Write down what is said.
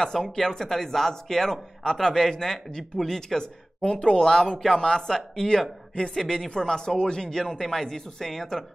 Que eram centralizados, que eram através, né, de políticas, controlavam o que a massa ia receber de informação. Hoje em dia não tem mais isso, você entra